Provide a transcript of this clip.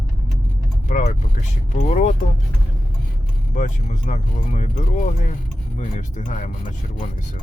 Правий показчик повороту. Бачимо знак головної дороги. Ми не встигаємо на червоний.